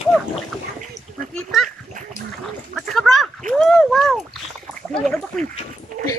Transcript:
Nakita. Asa ka, bro? Woo, wow. Wala ba ko?